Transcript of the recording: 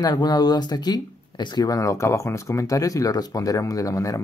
¿Alguna duda hasta aquí? Escríbanlo acá abajo en los comentarios y lo responderemos de la manera